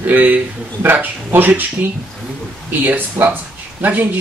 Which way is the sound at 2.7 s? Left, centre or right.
Right.